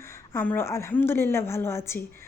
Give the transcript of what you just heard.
আমরা আলহামদুলিল্লাহ ভালো আছি।